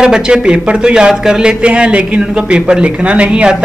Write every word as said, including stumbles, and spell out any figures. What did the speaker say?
बच्चे पेपर तो याद कर लेते हैं लेकिन उनको पेपर लिखना नहीं आता।